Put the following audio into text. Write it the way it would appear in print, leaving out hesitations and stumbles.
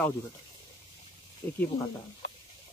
තවදුරටත්. ඒ කියපු කතාව.